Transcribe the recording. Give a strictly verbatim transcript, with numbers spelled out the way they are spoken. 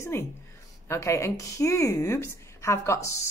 Isn't he? Okay, and cubes have got